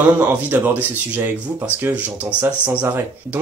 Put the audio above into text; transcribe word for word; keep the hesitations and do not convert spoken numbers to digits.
Quand même envie d'aborder ce sujet avec vous parce que j'entends ça sans arrêt. Donc